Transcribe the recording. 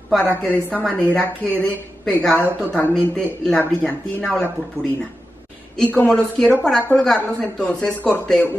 Para que de esta manera quede pegado totalmente la brillantina o la purpurina. Y como los quiero para colgarlos, entonces corté